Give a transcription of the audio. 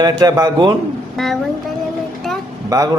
একটা বাগুন। বাগুন পেলাম একটা। বাগুন।